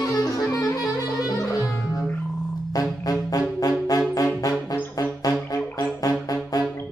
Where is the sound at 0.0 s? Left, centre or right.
Left.